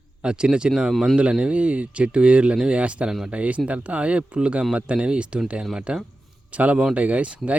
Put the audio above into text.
ఆ చిన్న చిన్న మందులు అనేవి చెట్టు వేర్లు అనేవి వేస్తారనమాట. వేసిన తర్వాత అవే ఫుల్గా మత్తు అనేవి ఇస్తుంటాయి అనమాట. చాలా బాగుంటాయి గాయస్.